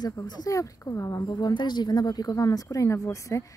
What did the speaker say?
Zapachu. Co to ja aplikowałam? Bo byłam tak zdziwiona, bo aplikowałam na skórę i na włosy.